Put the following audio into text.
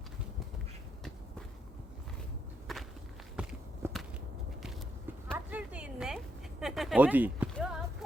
밧줄도 있네. 어디? 요 앞에.